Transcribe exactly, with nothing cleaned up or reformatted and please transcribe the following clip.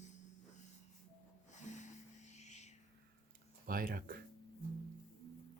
Bayrak.